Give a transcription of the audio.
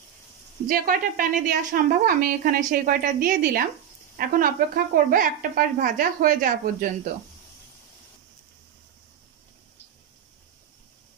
যে কয়টা প্যানে দেওয়া সম্ভব আমি এখানে সেই কয়টা দিয়ে দিলাম। এখন অপেক্ষা করব একটা পাশ ভাজা হয়ে যাওয়া পর্যন্ত।